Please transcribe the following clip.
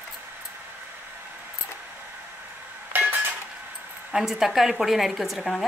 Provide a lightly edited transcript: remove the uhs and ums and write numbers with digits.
5 தக்காளி பொடியை நறுக்கி வச்சுருக்காங்க.